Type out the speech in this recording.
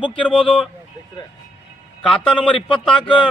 Book ಇರ್ಬೋದು, ಖಾತಾ number 24.